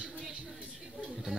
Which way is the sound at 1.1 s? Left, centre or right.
Centre.